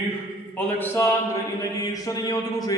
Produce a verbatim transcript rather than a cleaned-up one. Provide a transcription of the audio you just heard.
Олександра і Надію, що нині одружує.